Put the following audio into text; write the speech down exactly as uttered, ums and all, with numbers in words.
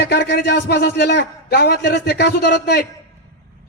कारखान्याच्या आसपास असलेल्या गावातले रस्ते का सुधारत नाहीत?